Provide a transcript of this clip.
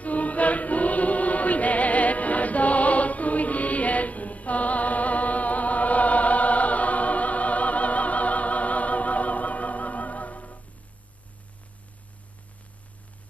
S'u përkulet në çdo stuhi e tufan.